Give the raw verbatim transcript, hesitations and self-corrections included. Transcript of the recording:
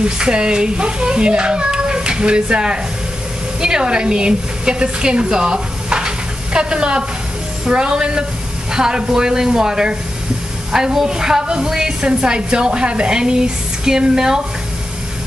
Say, you know, what is that? You know what I mean. Get the skins off, cut them up, throw them in the pot of boiling water. I will probably, since I don't have any skim milk,